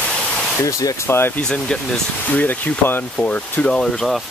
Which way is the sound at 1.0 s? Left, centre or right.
Left.